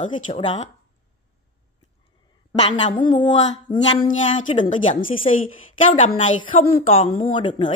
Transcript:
Cái chỗ đó. Bạn nào muốn mua nhanh nha, chứ đừng có giận CC. Cái áo đầm này không còn mua được nữa.